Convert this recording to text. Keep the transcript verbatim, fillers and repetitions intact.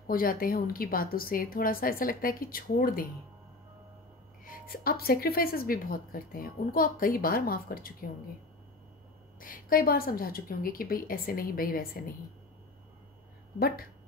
हो जाते हैं उनकी बातों से, थोड़ा सा ऐसा लगता है कि छोड़ दें। आप सेक्रीफाइसेस भी बहुत करते हैं उनको, आप कई बार माफ़ कर चुके होंगे, कई बार समझा चुके होंगे कि भाई ऐसे नहीं, भाई वैसे नहीं, बट।